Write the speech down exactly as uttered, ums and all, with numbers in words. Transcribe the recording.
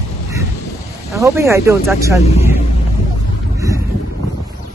I'm hoping I don't actually.